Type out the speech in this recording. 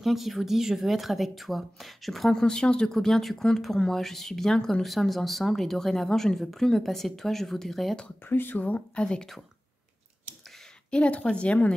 Quelqu'un qui vous dit « Je veux être avec toi. Je prends conscience de combien tu comptes pour moi. Je suis bien quand nous sommes ensemble et dorénavant, je ne veux plus me passer de toi. Je voudrais être plus souvent avec toi. » Et la troisième, on a